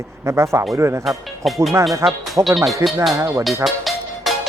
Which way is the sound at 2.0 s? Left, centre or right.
Right.